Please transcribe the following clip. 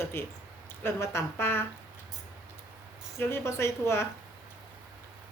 ติเอิ้นว่าตำป่า เดี๋ยวนี้บ่ใส่ถั่ว